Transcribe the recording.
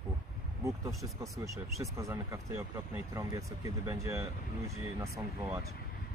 Bóg to wszystko słyszy, wszystko zamyka w tej okropnej trąbie, co kiedy będzie ludzi na sąd wołać.